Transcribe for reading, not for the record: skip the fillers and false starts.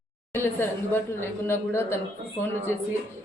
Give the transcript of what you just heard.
MLA sir అందుబాటులో లేకున్నా కూడా తను ఫోన్లు చేసి.